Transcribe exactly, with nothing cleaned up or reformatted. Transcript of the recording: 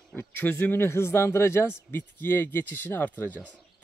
Çözümünü hızlandıracağız, bitkiye geçişini artıracağız.